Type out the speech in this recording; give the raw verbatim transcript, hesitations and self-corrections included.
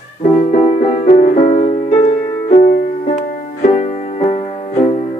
(no speech)